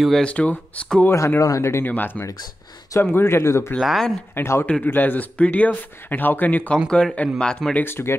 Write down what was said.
You guys to score 100 on 100 in your mathematics. So I'm going to tell you the plan and how to utilize this PDF and how can you conquer in mathematics to get.